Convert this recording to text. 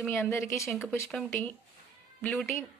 మీ అందరికీ శంకుపుష్పం tea, blue tea.